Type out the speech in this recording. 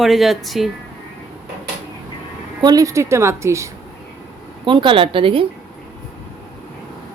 ঘরে যাচ্ছি। কোন লিপস্টিকটা মাখছিস? কোন কালারটা দেখি?